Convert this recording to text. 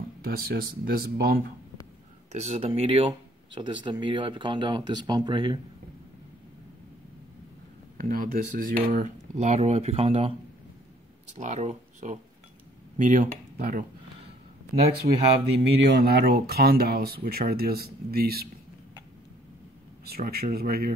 That's just this bump. This is the medial. So this is the medial epicondyle, this bump right here. And now this is your lateral epicondyle. It's lateral, so medial, lateral. Next, we have the medial and lateral condyles, which are just these structures right here.